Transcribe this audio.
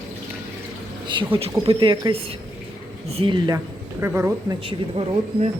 Ще хочу купити якесь зілля. Приворотне чи відворотне.